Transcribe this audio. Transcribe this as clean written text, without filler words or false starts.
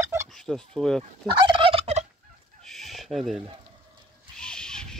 Uchtasi tug'yapti. Haydanglar.